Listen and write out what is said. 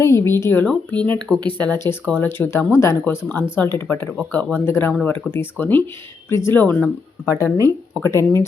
ఈ వీడియోలో peanut cookies ఎలా చేసుకోవాలో చూద్దాము. దానికోసం అన్సాల్టెడ్ బటర్ ఒక 100 గ్రాముల వరకు తీసుకొని ఫ్రిడ్జ్లో ఉన్న బటర్ని ఒక 10 మినిట్స్.